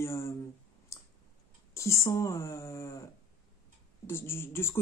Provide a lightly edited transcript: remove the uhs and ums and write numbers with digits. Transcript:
Qui sont de ce